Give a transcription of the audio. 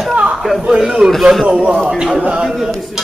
Che poi l'urlo, no, wow.